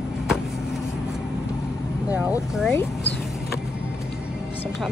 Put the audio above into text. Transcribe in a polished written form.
They all look great. Sometimes